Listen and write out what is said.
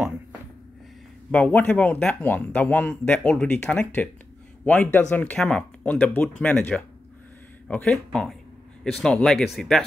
But what about that one, the one that already connected? Why it doesn't come up on the boot manager? Okay, it's not legacy. That's